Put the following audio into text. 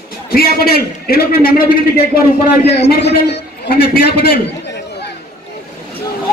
પ્રિયા પટેલ, એ લોકોને નમ્ર વિનંતી કે એકવાર ઉપર આવી જાય. અમર પટેલ અને પ્રિયા પટેલ.